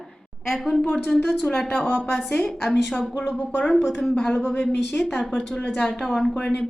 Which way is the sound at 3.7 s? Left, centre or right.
Centre.